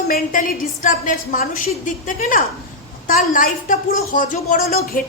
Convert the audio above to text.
Mentally ডিস্টার্বনেস, মানসিক দিক থেকে না তার লাইফটা পুরো হযবরল।